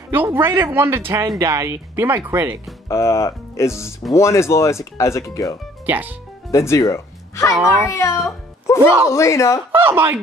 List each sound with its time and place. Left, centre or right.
0.1 s speech: centre
2.9 s speech: centre
5.9 s speech: centre
6.5 s speech: centre
7.5 s speech: centre
7.9 s speech: centre
9.8 s speech: centre